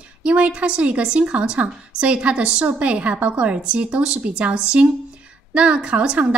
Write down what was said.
因为它是一个新考场，所以它的设备还有包括耳机都是比较新。那考场。